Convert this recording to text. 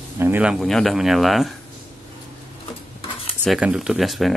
Nah, ini lampunya udah menyala. Saya akan tutup ya supaya nggak